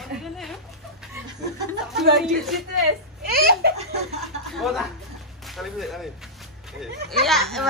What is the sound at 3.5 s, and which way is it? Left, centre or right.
Laughter, right.